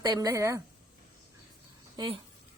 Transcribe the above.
เต็มเลยนะ นี่